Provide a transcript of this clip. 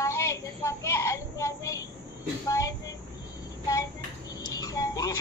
है, जैसा कि अलिफ या ज़ेर, बा ज़ेर बी, ता ज़ेर ती। हुरूफ।